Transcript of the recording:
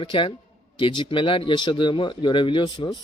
Gecikmeler yaşadığımı görebiliyorsunuz.